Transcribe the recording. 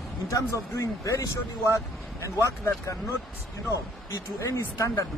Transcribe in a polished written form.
In terms of doing very shoddy work and work that cannot be to any standard.